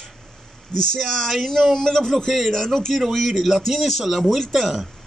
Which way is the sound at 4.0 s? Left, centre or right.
Centre.